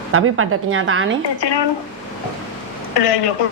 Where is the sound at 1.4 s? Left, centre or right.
Left.